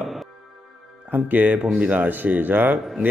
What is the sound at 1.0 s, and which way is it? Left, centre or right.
Speech, right.